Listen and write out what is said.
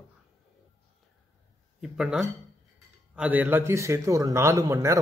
இப்போ நான் அது எல்லாத்தையும் சேர்த்து ஒரு 4 மணி நேரம்.